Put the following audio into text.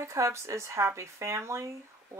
Cups is happy family,